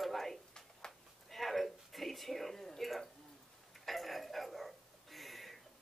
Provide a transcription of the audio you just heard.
Like how to teach him, you know. I don't.